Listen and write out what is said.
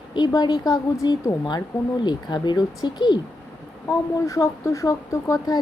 এবারে কাগজে তোমার কোনো লেখা বেরোচ্ছে কি? অমল শক্ত শক্ত কথা।